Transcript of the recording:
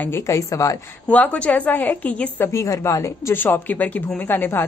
कई सवाल। हुआ कुछ ऐसा है कि ये सभी घर वाले जो शॉपकीपर की भूमिका निभाते।